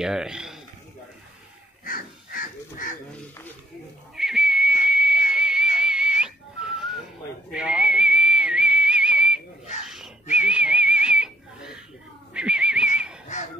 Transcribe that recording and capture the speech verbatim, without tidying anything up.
ہے۔